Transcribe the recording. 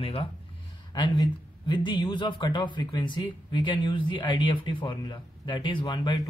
Omega, and with the use of cutoff frequency we can use the IDFT formula, that is 1 by